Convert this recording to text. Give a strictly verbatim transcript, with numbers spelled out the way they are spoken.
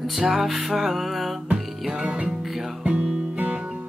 And I follow your go.